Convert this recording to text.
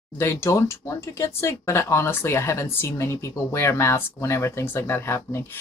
they don't want to get sick, but honestly, I haven't seen many people wear a mask whenever things like that happening.